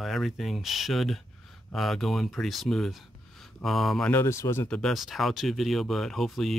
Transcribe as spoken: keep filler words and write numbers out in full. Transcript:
Everything should uh, go in pretty smooth. Um, I know this wasn't the best how-to video, but hopefully